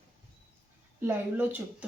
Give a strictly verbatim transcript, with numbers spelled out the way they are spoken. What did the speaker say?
లైవ్లో చెప్తూ.